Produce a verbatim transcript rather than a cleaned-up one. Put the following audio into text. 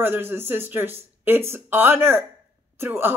Brothers and sisters. It's honor through.